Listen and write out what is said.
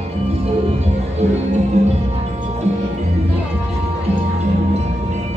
(no speech)